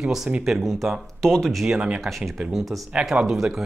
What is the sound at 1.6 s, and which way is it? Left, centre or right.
Speech, centre.